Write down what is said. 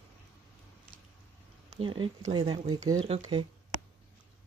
Yeah, it could lay that way good. Okay.